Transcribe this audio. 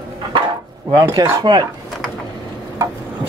Well, guess what?